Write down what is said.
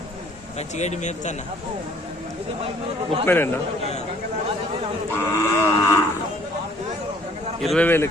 పచ్చిగడ్డి మేపుతానా. 32? 20,000.